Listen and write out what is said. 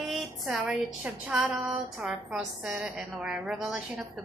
To our YouTube channel, to our poster, and our revelation of the